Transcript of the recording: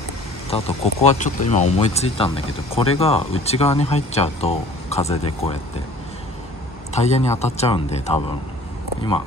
あとここはちょっと今思いついたんだけど、これが内側に入っちゃうと風でこうやってタイヤに当たっちゃうんで、多分今。